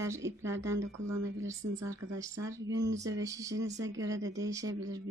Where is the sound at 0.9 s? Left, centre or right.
Right.